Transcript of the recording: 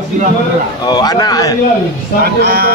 Oh, anak eh.